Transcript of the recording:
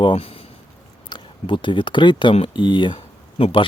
Бути відкритим і, ну,